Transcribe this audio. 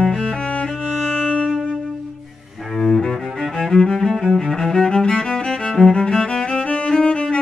(no speech)